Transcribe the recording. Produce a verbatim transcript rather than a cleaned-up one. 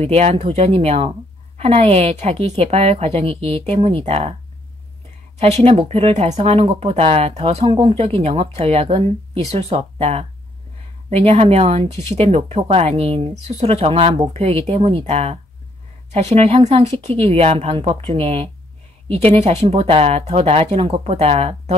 위대한 도전이며 하나의 자기 개발 과정이기 때문이다. 자신의 목표를 달성하는 것보다 더 성공적인 영업 전략은 있을 수 없다. 왜냐하면 지시된 목표가 아닌 스스로 정한 목표이기 때문이다. 자신을 향상시키기 위한 방법 중에 이전의 자신보다 더 나아지는 것보다 더